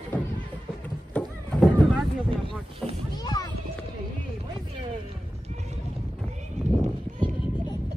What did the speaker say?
Gracias, mi amor. Sí, muy bien.